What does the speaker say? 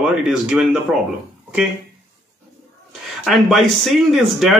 It is given in the problem. Okay, and by seeing this data,